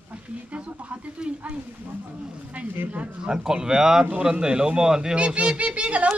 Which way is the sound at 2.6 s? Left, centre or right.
Right.